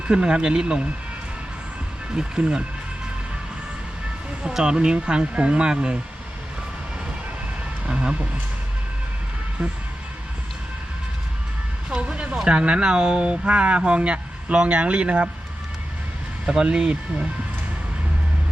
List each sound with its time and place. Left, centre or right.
0.1 s speech: right
2.1 s speech: right
4.4 s speech: centre
7.9 s speech: right
11.9 s speech: right
16.5 s speech: right